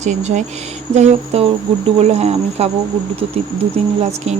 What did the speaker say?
Change হয়। যাই হোক, তো গুড্ডু বললো হ্যাঁ আমি খাবো। গুড্ডু তো 2-3 গ্লাস খেয়ে।